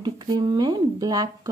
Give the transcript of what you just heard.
Cream में black.